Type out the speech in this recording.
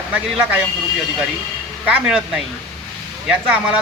रत्नागिरीला कायमस्वरूपी अधिकारी का मिळत नाही याचा आम्हाला.